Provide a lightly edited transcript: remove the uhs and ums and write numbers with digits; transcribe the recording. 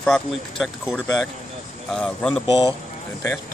Properly protect the quarterback, run the ball, and pass.